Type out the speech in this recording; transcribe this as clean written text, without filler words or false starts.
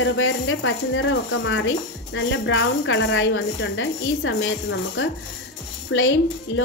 ചെറുപയറിന്റെ പച്ചനിറമൊക്കെ മാറി നല്ല ബ്രൗൺ കളറായി വന്നിട്ടുണ്ട്. ഈ സമയത്ത് നമുക്ക് ഫ്ലെയിം ലോ